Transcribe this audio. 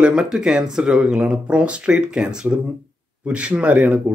മറ്റ് ക്യാൻസർ രോഗങ്ങളാണ് prostate cancer. ഇത് പുരുഷന്മാരെയാണ്.